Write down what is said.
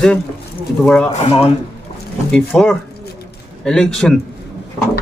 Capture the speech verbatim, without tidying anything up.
Etu para আমাৰ before election.